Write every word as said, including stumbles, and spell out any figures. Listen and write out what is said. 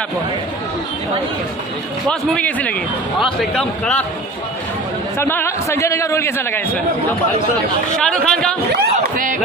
आपको? Boss, movie कैसी लगी? मस्त, एकदम कड़क। सलमान, संजय दत्त का रोल कैसा लगा इसमें? शाहरुख खान का?